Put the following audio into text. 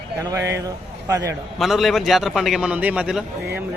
85 17. మన ఊర్లో ఏమైనా జాతర పండుగ ఏమైనా ఉంది ఈ మధ్యలో? ఏం.